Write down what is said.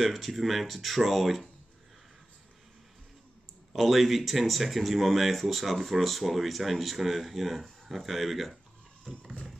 Conservative amount to try. I'll leave it 10 seconds in my mouth or so before I swallow it. I'm just going to, you know. Okay, here we go.